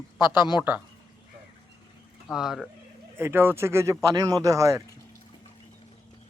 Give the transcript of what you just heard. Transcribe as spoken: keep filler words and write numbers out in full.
পাতা মোটা। আর এটা হচ্ছে কি যে পানির মধ্যে হয় আর কি।